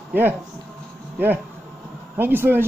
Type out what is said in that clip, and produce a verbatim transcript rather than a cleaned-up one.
Gel. Gel. Hangisi oynayacak?